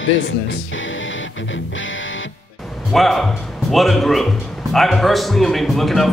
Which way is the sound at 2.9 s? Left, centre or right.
Centre.